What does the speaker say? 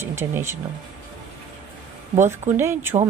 International. Both Kunda and Chome